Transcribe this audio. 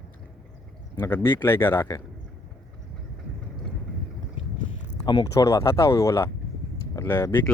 નકર બીક લાગ્યા રાખે. અમુક છોડવા થતા હોય ઓલા, એટલે બીક.